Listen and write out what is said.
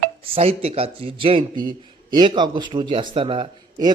साहित्यिकाची जयंती 1 August रोजी असताना 1.